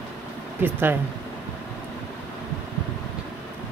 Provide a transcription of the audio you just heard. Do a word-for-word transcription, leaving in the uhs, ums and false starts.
किस्ता है।